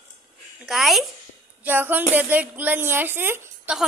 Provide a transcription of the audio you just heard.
Guys, যখন বেব্লেডগুলো নিয়ে আসে তখন।